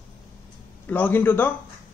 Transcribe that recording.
Log into the